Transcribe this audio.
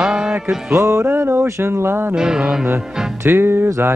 I could float an ocean liner on the tears I